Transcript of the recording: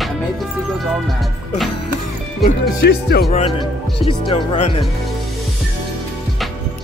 I made the seagulls all mad. Look, she's still running. She's still running.